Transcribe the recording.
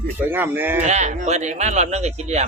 สวยงามแน่ เปิดอีกมารอบนึงก็ขี้เหลี่ยม